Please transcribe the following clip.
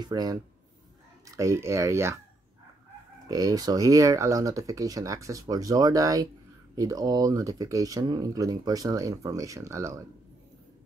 Different area. Okay, so here, allow notification access for Zordai. Read all notification, including personal information. Allow it.